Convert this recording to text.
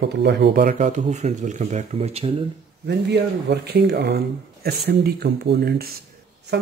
Warahmatullahi wabarakatuh. Friends, welcome back to my channel. When we are working on SMD components, some